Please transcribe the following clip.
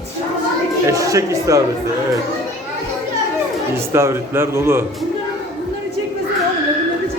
Eşek istavriti, evet. İstavritler dolu. Bunları çekmesene oğlum. Bunları.